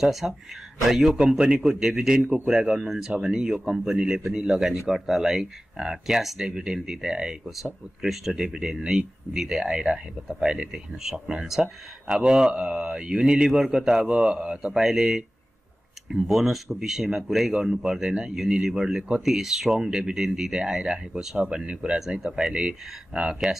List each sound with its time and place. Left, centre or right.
0.0 s speech: centre; by 14.7 s right
14.7 s speech: centre